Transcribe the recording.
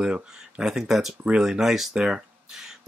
And I think that's really nice there.